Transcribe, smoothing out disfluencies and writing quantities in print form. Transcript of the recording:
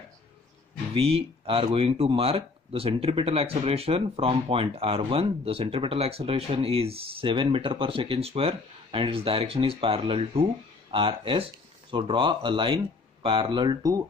We are going to mark the centripetal acceleration from point R1. The centripetal acceleration is 7 meter per second square and its direction is parallel to RS. So draw a line parallel to